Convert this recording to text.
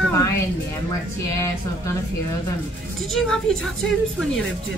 Dubai and the Emirates, yeah, so I've done a few of them. Did you have your tattoos when you lived in